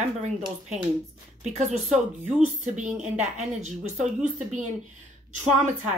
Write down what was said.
Remembering those pains because we're so used to being in that energy. We're so used to being traumatized.